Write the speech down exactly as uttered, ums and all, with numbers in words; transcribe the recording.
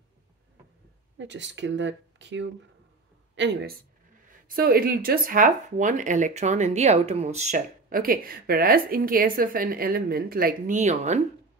Let's just kill that cube. Anyways, so it'll just have one electron in the outermost shell. Okay, whereas in case of an element like neon,